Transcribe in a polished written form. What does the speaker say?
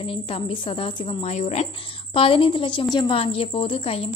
தம்பி சதாசிவம் மயூரன் 15 லட்சம் வாங்கிய போது கையும்